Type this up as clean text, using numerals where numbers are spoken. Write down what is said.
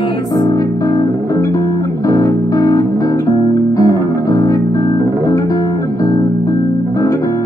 (no speech)